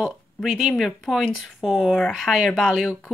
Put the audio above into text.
Redeem your points for higher value.